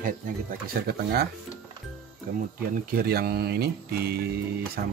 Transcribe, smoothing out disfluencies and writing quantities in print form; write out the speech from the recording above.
Headnya kita geser ke tengah, kemudian gear yang ini di samping.